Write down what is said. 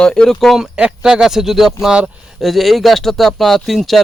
এরকম একটা গাছে যদি আপনার এই যে এই গাছটাতে আপনার 3-4।